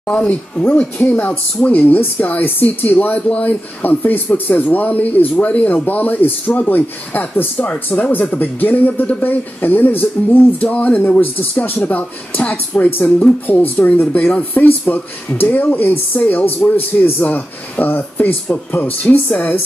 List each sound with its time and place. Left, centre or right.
0.0 s speech: left
1.2 s speech: left
3.2 s speech: left
7.5 s speech: left